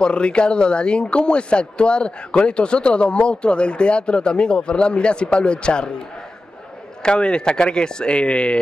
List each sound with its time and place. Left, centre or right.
0.0 s speech: left